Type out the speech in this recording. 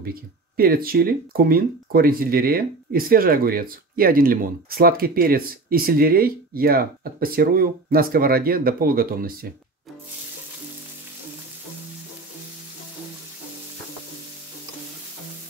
Перец чили, кумин, корень сельдерея и свежий огурец, и один лимон. Сладкий перец и сельдерей я отпассерую на сковороде до полуготовности.